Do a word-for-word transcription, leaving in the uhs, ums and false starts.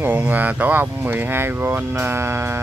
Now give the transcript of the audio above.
Nguồn tổ ong mười hai vôn.